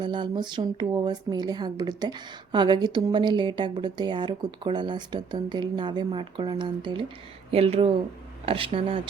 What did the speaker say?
Almost ಒಂದು 2 hours ಮೇಲೆ ಆಗಿಬಿಡುತ್ತೆ. ಹಾಗಾಗಿ ತುಂಬಾ ಲೇಟ್ ಆಗಿಬಿಡುತ್ತೆ, ಯಾರೂ ಕುತ್ಕೊಳ್ಳಲ್ಲ ಅಷ್ಟೊತ್ತು ಅಂತೇಳಿ ನಾವೇ ಮಾಡ್ಕೊಳ್ಳೋಣ ಅಂತೇಳಿ ಎಲ್ಲರೂ ಅರ್ಶಿನ.